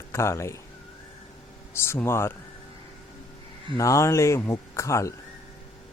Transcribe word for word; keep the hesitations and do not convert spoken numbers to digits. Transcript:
காலை சுமார் நாலே முக்கால்.